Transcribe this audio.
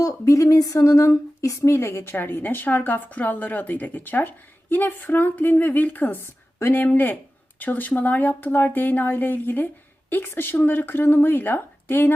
Bu bilim insanının ismiyle geçer yine. Chargaff kuralları adıyla geçer. Yine Franklin ve Wilkins önemli çalışmalar yaptılar DNA ile ilgili. X ışınları kırınımıyla DNA